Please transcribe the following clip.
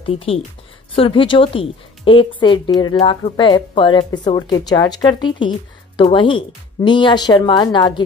थी। सुरभि ज्योति 1 से 1.5 लाख रुपए पर एपिसोड के चार्ज करती थी, तो वहीं निया शर्मा नागिन।